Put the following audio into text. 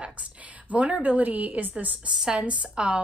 Vulnerability is this sense of